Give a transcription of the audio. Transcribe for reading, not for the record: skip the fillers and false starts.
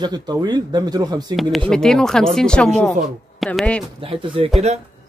جاكيت طويل ده 250 جنيه شمواه. 250 برضو كابيشو شمواه. فرو. تمام. ده حتة زي كده.